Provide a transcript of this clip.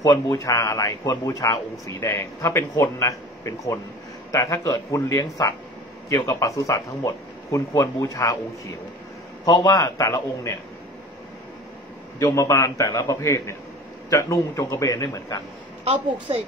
ควรบูชาอะไร ควรบูชาองค์สีแดง ถ้าเป็นคนนะ เป็นคน แต่ถ้าเกิดคุณเลี้ยงสัตว์ เกี่ยวกับปศุสัตว์ทั้งหมด คุณควรบูชาองค์เขียว เพราะว่าแต่ละองค์เนี่ย ยมบาลแต่ละประเภทเนี่ย จะนุ่งโจงกระเบนไม่เหมือนกัน เอาปลุกเสก